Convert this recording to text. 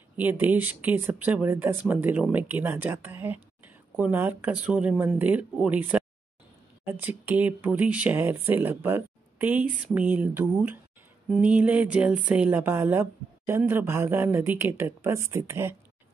ये देश के सबसे बड़े 10 मंदिरों में गिना जाता है। कोणार्क का सूर्य मंदिर उड़ीसा राज्य के पुरी शहर से लगभग 23 मील दूर नीले जल से लबालब चंद्रभागा नदी के तट पर स्थित है।